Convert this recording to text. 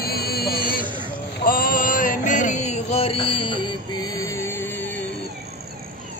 हाय मेरी गरीबी।